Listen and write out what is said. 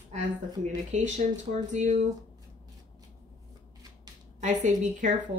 As the communication towards you. I say be careful.